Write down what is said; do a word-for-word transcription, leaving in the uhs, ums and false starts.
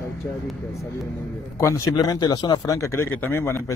Chari, que ha salido muy bien. Cuando simplemente la zona franca cree que también van a empezar.